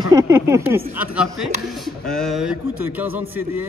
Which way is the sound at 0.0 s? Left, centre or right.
Centre.